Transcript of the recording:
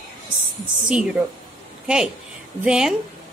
syrup. Okay. Then,